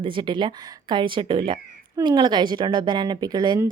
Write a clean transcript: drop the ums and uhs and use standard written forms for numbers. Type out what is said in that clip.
ശ്രദ്ധിച്ചിട്ടില്ല, കഴിച്ചിട്ടുമില്ല. നിങ്ങൾ കഴിച്ചിട്ടുണ്ടോ ബനാന പിക്കിൾ?